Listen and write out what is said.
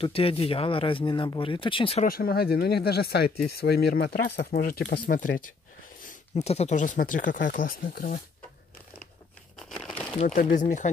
Тут и одеяло, разные наборы. Это очень хороший магазин. У них даже сайт есть, свой мир матрасов, можете посмотреть. Вот это тоже, смотри, какая классная кровать. Но это без механизма.